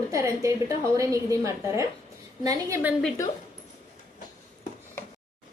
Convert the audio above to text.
ಕೊಡ್ತಾರೆ ಅಂತ ಹೇಳ್ಬಿಟ್ಟು ಅವರೇ ನಿಗದಿ ಮಾಡ್ತಾರೆ. ನನಗೆ ಬಂದ್ಬಿಟ್ಟು.